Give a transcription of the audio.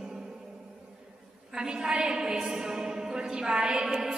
Abitare è questo, coltivare e